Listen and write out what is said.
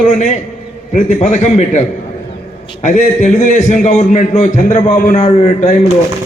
లోనే ప్రతి పథకం పెట్టారు. అదే తెలుగుదేశం గవర్నమెంట్లో చంద్రబాబు నాయుడు టైంలో.